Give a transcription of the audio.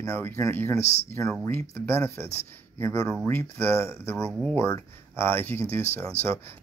You're gonna reap the benefits. You're gonna be able to reap the reward if you can do so. And so.